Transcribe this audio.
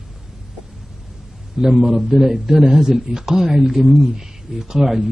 لما ربنا ادانا هذا الإيقاع الجميل، إيقاع.